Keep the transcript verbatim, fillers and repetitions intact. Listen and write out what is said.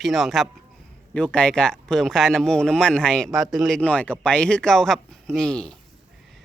พี่น้องครับ อยู่ไกลกะเพิ่มค่าน้ำมูกน้ำมันให้บ่าวตึงเล็กน้อยก็ไปคือเก่าครับ นี่